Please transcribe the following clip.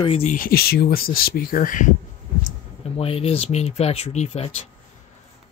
Show you the issue with this speaker and why it is manufacturer defect.